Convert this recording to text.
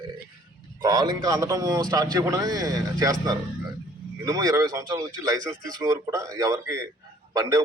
Call ఇంకా అందటం start చేయకుండానే చేస్తున్నారు. మినిమం 20 సంవత్సరాలు వచ్చి లైసెన్స్ తీసుకునే వరకు కూడా ఎవరికి బండే.